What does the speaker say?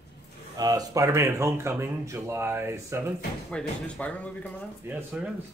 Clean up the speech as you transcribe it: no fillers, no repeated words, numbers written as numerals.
Spider-Man Homecoming, July 7th. Wait, there's a new Spider-Man movie coming out? Yes, there is.